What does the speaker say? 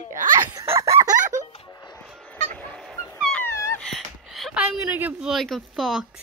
I'm gonna give like a fox.